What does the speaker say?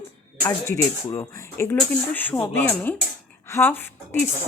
আর জিরের গুঁড়ো। এগুলো কিন্তু সবই আমি হাফ টিস্পুন।